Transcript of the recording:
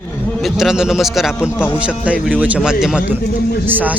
मित्रांनो नमस्कार, आपण पाहू शकता व्हिडिओच्या माध्यमातून सहा.